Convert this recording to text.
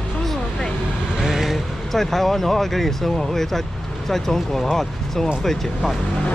生活费。在台湾的话给你生活费，在中国的话，生活费减半。